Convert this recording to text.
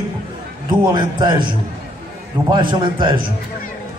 Do Alentejo, do Baixo Alentejo.